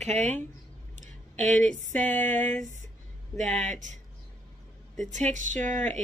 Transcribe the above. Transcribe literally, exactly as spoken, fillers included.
Okay, and it says that the texture